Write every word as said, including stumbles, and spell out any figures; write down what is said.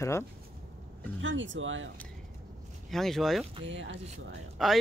음. 향이 좋아요. 향이 좋아요? 네, 아주 좋아요.